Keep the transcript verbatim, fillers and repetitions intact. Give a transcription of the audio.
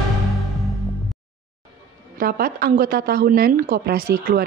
Rapat Anggota Tahunan Koperasi Keluarga.